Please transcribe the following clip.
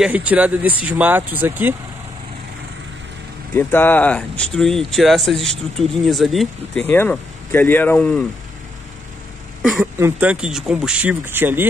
A retirada desses matos aqui. Tentar destruir, tirar essas estruturinhas ali do terreno, que ali era um tanque de combustível que tinha ali.